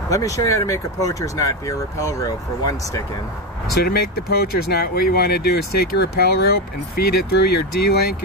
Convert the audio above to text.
Let me show you how to make a poacher's knot for your rappel rope for one sticking. So to make the poacher's knot, what you want to do is take your rappel rope and feed it through your D-link.